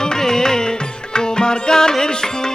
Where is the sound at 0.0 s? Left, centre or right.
Left.